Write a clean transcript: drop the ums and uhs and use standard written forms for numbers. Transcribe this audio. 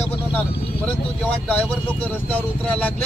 बनवणार. परंतु जेव्हा ड्रायव्हर लोक रस्त्यावर उतरायला लागले.